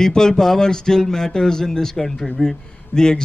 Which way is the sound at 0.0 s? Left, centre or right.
Centre.